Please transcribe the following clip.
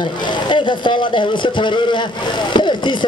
Inkastoo la dhahay wuu iska tabareeriha tabartiisa.